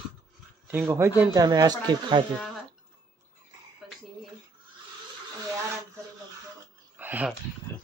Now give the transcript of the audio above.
ઢીંગો હોય જાય ને તો અમે આઈસ્ક્રીમ ખાધી. પછી હવે આરામ કરી લઉં થોડો. હા.